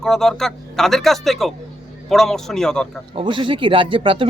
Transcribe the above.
করা দরকার, তাদের কাছ থেকেও পরামর্শ নেওয়া দরকার। অবশেষে কি রাজ্যে প্রাথমিক